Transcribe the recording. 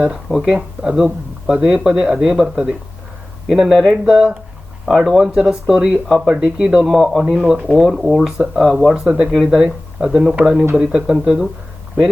Okay, ಅದು ಪದೇ ಪದೇ ಅದೇ ಬರ್ತದೆ. ಇನ್ನು "Narrate the adventurous story of a Dicky Dolma in your own words" ಅಂತ ಕೇಳಿದ್ದಾರೆ. ಅದನ್ನು ಕೂಡ ನೀವು ಬರೀತಕ್ಕಂಥದ್ದು. ವೆರಿ.